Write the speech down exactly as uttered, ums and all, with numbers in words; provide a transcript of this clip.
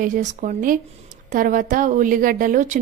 వేసేసుకోండి. తర్వాత ఉల్లిగడ్డలు చిన్న.